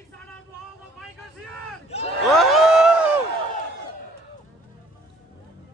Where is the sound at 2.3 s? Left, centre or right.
Centre.